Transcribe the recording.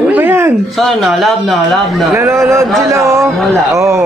Ano ba yan? Sorry na, love na, love na. Nanonood sila, oh. Wala. Oh.